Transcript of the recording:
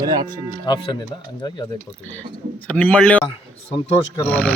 Option ಇಲ್ಲ, ಹಂಗಾಗಿ ಅದೇ ಕೊಟ್ಟಿದ್ದೀವಿ ಅಷ್ಟೇ. ಸರ್, ನಿಮ್ಮ ಹಳ್ಳಿ ಸಂತೋಷಕರವಾದ.